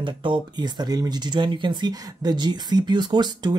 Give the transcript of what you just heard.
And the top is the Realme GT2, and you can see the CPU scores 2.